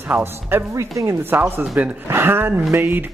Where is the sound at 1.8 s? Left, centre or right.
Right.